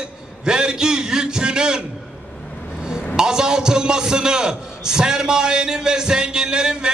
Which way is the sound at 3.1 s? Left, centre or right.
Centre.